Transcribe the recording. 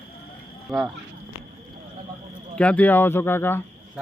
વાહ. ક્યાંથી આવો છો કાકા?